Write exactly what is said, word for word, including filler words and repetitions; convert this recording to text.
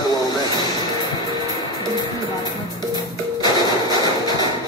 हुआ हूँ मैं। दूसरी बात मत।